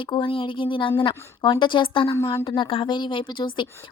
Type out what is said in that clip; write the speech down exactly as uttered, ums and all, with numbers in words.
అని అడిగింది నందన. వంట చేస్తానమ్మా అంటున్న కావేరి వైపు చూసి.